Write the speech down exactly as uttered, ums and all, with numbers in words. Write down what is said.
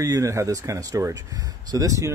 Unit had this kind of storage. So this unit